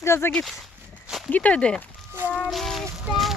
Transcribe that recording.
Gaza git. Git hadi. Yani.